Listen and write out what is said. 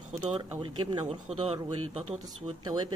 الخضار أو الجبنة والخضار والبطاطس والتوابل.